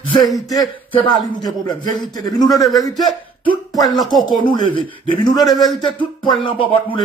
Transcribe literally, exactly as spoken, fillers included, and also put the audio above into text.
Vérité, c'est pas lui nous qui problème. Vérité, depuis nous donner vérité, tout poil dans coco nous lever. Depuis nous donner vérité, tout poil dans bobot nous lever.